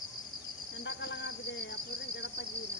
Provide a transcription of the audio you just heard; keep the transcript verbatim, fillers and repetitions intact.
ఎండాకాలం కాబిదే అప్పుడు గడప.